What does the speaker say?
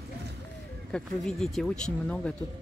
Как вы видите, очень много тут.